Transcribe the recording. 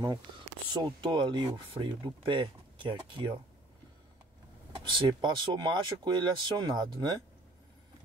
Soltou ali o freio do pé, que é aqui, ó. Você passou marcha com ele acionado, né?